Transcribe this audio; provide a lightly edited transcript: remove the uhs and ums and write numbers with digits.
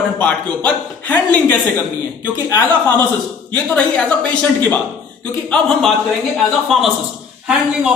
Part के ऊपर, handling कैसे करनी है, क्योंकि as a pharmacist, ये तो रही as a patient की बात, क्योंकि अब हम बात करेंगे as a pharmacist handling of।